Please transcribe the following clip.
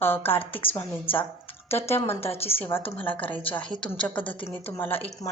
कार्तिक स्वामींचा. तर त्या मंत्राची सेवा तुम्हाला करायची आहे. तुमच्या पद्धतीने तुम्हाला एक.